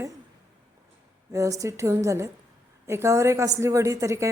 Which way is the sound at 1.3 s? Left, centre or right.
Centre.